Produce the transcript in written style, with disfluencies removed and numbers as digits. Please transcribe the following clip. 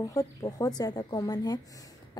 बहुत बहुत ज़्यादा कॉमन है।